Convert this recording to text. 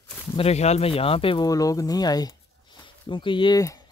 मेरे ख्याल में यहाँ पे वो लोग नहीं आए, क्योंकि ये।